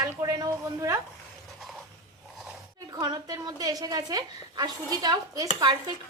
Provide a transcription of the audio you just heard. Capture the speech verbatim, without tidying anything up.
করে নেবো বন্ধুরা। ঘনত্বের মধ্যে এসে গেছে আর সুজিটাও বেশ পারফেক্ট।